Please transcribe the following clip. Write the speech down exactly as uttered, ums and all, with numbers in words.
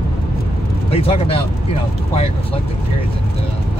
But you talk about, you know, quiet, reflective periods, and uh,